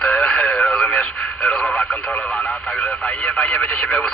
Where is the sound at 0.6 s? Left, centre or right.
Centre.